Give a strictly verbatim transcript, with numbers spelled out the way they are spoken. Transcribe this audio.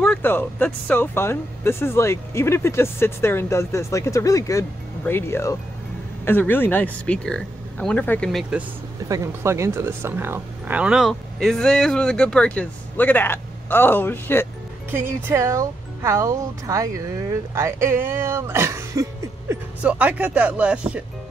Work though. That's so fun. This is like, even if it just sits there and does this, like it's a really good radio. It's a really nice speaker. I wonder if I can make this, if I can plug into this somehow. I don't know. This was a good purchase. Look at that. Oh shit. Can you tell how tired I am? So I cut that last shit.